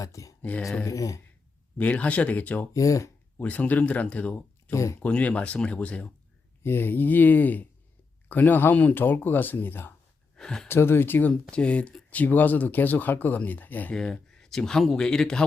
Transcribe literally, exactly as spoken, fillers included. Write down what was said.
같아요. 예. 속에, 예. 매일 하셔야 되겠죠. 예. 우리 성도님들한테도 좀 예. 권유의 말씀을 해보세요. 예, 이게 그냥 하면 좋을 것 같습니다. 저도 지금 제 집에 가서도 계속 할 것 같습니다. 예. 예. 지금 한국에 이렇게 하고.